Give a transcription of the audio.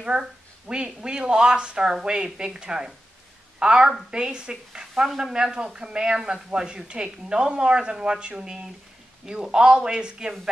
We lost our way big time. Our basic fundamental commandment was you take no more than what you need. You always give back.